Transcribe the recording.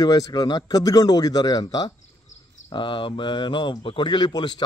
ಡಿವೈಸ್ಗಳನ್ನು ಕದ್ಕೊಂಡು ಹೋಗಿದ್ದಾರೆ ಅಂತ ಏನೋ ಕೊಡಿಗೇಹಳ್ಳಿ ಪೊಲೀಸ್.